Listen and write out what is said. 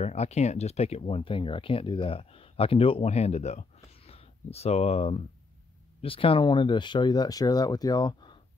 I can't just pick it one finger. I can't do that. I can do it one-handed though. So just kind of wanted to show you that, share that with y'all.